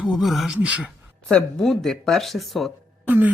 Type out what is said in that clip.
Пообережніше. Це Будди перший сот. Не.